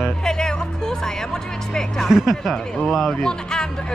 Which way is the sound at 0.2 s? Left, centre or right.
Centre.